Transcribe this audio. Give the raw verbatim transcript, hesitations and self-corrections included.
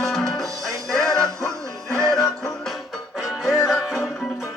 ไอ้เนรคุณเนรคุณไอ้เนรคุณ